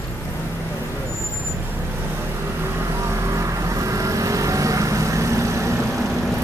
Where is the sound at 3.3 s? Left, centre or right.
Right.